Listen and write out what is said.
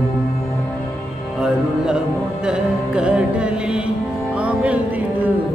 அருளமுத கடலில் அமிழ்ந்திடுவோம்.